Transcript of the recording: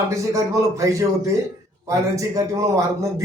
पांढरीची काठी मला पाहिजे होते, पांढऱ्याची काठी मला महाराजांना.